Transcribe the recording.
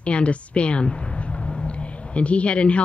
and a span. And he had